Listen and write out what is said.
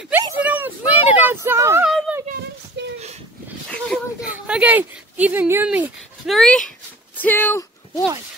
Mason almost landed outside. Oh my god, I'm scared. Oh my god. Okay, Ethan, you and me. 3, 2, 1.